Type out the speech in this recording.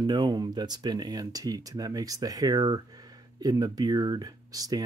Gnome that's been antiqued, and that makes the hair in the beard stand.